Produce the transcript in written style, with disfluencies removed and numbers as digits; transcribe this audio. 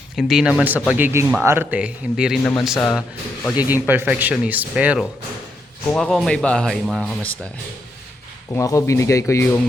Hindi naman sa pagiging maarte, hindi rin naman sa pagiging perfectionist, pero kung ako may bahay, mga kamasta, kung ako binigay ko yung